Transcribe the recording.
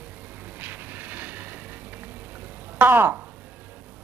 哦。